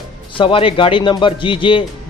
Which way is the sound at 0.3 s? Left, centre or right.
Centre.